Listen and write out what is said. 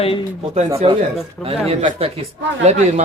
Potencjał jest. A nie tak jest. Lepiej.